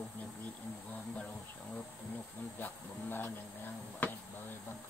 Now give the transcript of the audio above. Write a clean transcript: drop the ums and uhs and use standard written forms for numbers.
Nyang ri im gom ba lo sang rup nyuk nam jak bam ma nang nang ba et ba ba.